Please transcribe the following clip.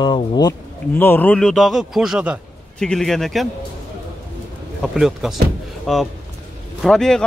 Вот мына рулю дагы кожада тигилген экен, оплеткасы. Пробег.